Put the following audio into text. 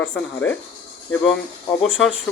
হারে এবং অবসর।